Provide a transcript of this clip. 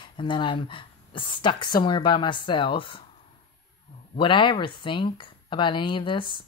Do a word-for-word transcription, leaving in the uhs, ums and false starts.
And then I'm stuck somewhere by myself. Would I ever think about any of this?